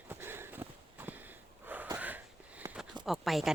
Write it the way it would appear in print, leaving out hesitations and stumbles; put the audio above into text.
ออกไปกัน